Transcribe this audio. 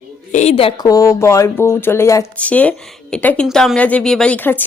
এই দেখো বর বউ চলে যাচ্ছে। এটা কিন্তু আমরা যে বিয়ে বাড়ি খাচ্ছি।